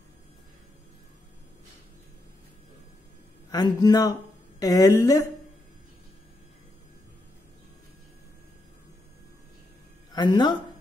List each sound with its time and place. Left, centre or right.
3.5 s speech: centre
10.1 s a man's voice: centre